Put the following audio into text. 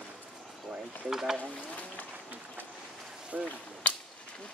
ពួកឯងទៅដែរអញណាពើ។